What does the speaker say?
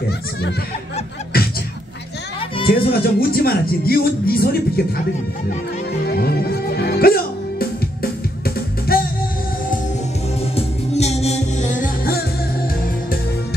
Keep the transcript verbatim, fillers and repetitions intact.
겠습니다. 가자. 재수가 좀 웃지 말았지. 니, 웃, 니 소리 비켜 다 들리네. 어. 가자.